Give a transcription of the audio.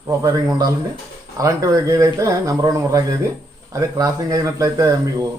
Profiling ఉండాలండి. అలాంటి గేదె అయితే నెంబర్ 1 ముర్రా గేదె. అదే క్రాసింగ్ అయినట్లయితే మీకు